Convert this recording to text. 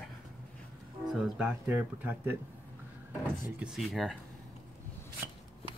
So it's back there, protected. You can see here.